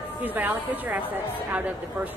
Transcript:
Used by Allocate Your Assets out of the first